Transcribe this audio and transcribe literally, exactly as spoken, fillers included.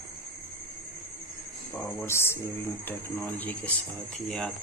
Power saving technology के साथ ये आता।